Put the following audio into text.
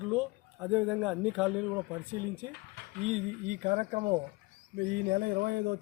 అదేవిధంగా అన్ని కాలనీలు కూడా పరిశీలించి ఈ కార్యక్రమం ఈ నెల 25వ.